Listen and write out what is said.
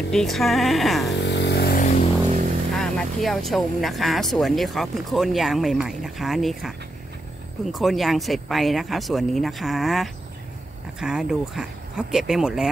ดีค่ะ พามาเที่ยวชมนะคะสวนที่เขาเพิ่งโค่นยางใหม่ ๆ นะคะ นี่ค่ะ เพิ่งโค่นยางเสร็จไปนะคะสวนนี้นะคะ ดูค่ะเขาเก็บไปหมดแล้ว